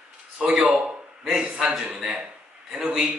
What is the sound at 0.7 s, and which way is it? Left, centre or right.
A man's voice, right.